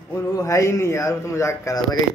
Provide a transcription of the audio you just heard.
वो है ही नहीं यार, वो तो मजाक कर रहा था कहीं।